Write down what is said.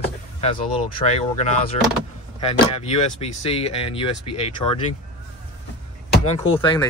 Has a little tray organizer, and you have USB-C and USB-A charging. One cool thing they